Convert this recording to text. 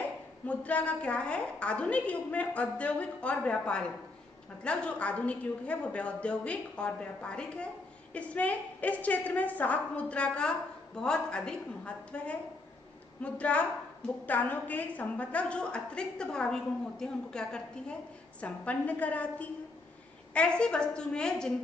मुद्रा का क्या है, आधुनिक युग में औद्योगिक और व्यापारिक, मतलब जो आधुनिक युग है वो औद्योगिक और व्यापारिक है। इसमें इस क्षेत्र में साख मुद्रा का बहुत अधिक महत्व है। मुद्रा भुगतानों के मतलब जो अतिरिक्त भावी गुण होते हैं उनको क्या करती है, संपन्न कराती है। ऐसी वस्तु में जिन।